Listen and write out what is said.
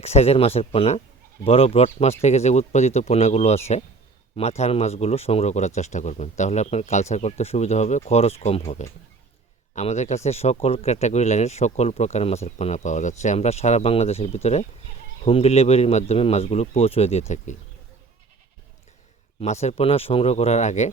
সাইজের মাছের পোনা, বড় ব্রড মাছ থেকে যে উৎপাদিত পোনাগুলো আছে, মাথার মাছগুলো সংগ্রহ করার চেষ্টা করবেন, তাহলে আপনার কালচার করতে সুবিধা হবে, খরচ কম হবে। আমাদের কাছে সকল ক্যাটাগরি লাইনের সকল প্রকারের মাছের পোনা পাওয়া যাচ্ছে। আমরা সারা বাংলাদেশের ভিতরে হোম ডেলিভারির মাধ্যমে মাছগুলো পৌঁছে দিয়ে থাকি। মাছের পোনা সংগ্রহ করার আগে।